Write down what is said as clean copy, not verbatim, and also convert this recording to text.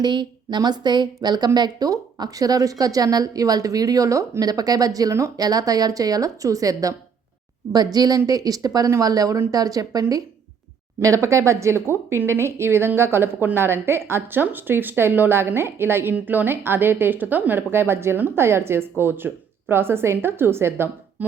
నమస్తే, welcome back to Akshara Ruchika channel. ఇవాళ వీడియోలో మిరపకాయ బజ్జీలను ఎలా తయారు చేయాలో చూసేద్దాం. బజ్జీలంటే ఇష్టపడని వాళ్ళు ఎవరుంటారు చెప్పండి? మిరపకాయ బజ్జీలకు పిండిని ఈ విధంగా కలుపుకున్నారంటే అచ్చం స్ట్రీట్ స్టైల్లో లాగానే ఇలా ఇంట్లోనే అదే టేస్ట్తో మిరపకాయ బజ్జీలను తయారు చేసుకోవచ్చు. ప్రాసెస్ ఏంటో చూసేద్దాం.